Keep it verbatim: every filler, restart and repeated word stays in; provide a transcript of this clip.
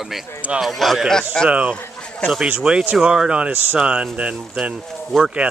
On me. Oh, Okay, so so if he's way too hard on his son, then then work ethic.